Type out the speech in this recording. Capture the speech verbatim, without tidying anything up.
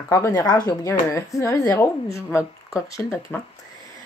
Encore une erreur, j'ai oublié un, un zéro. Je vais corriger le document.